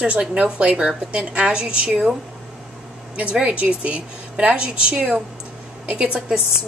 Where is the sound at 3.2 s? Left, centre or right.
Right.